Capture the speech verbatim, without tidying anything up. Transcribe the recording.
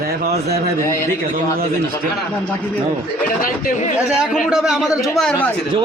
পাওয়া যায় ভাই, দেখে তো মজা জিনিসটা। এই যে এখন উঠাবে আমাদের জুবায়ের ভাই।